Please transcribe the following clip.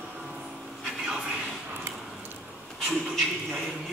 E piove sulle tue ciglia e il mio.